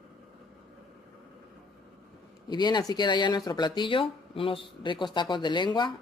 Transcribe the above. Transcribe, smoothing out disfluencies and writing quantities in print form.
Y bien, así queda ya nuestro platillo, unos ricos tacos de lengua.